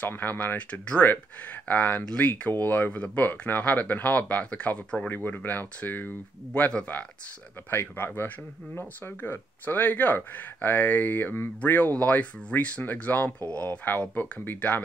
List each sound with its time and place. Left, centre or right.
0.0 s speech: left
5.1 s speech: left
7.7 s speech: left